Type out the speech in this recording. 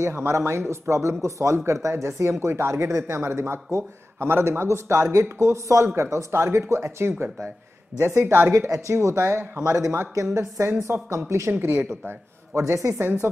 हमारा माइंड उस प्रॉब्लम को सॉल्व करता है। जैसे ही हम कोई टारगेट देते हैं हमारे दिमाग को, हमारा दिमाग उस टारगेट को सॉल्व करता है, उस टारगेट को अचीव करता है। जैसे ही टारगेट अचीव होता है, हमारे दिमाग के अंदर sense of completion create होता है, और जैसे ही सेंस ऑफ